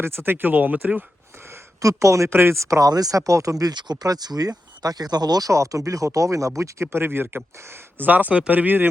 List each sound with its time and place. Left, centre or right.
0.0 s speech: right
1.8 s speech: right
2.3 s speech: right
6.9 s speech: right